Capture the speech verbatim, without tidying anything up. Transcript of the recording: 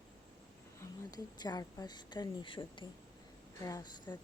আমাদের চারপাশটা নিশোতে রাস্তা।